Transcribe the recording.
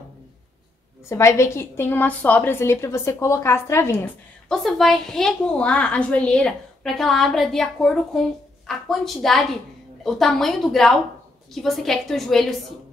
Você vai ver que tem umas sobras ali pra você colocar as travinhas. Você vai regular a joelheira para que ela abra de acordo com a quantidade, o tamanho do grau que você quer que teu joelho se.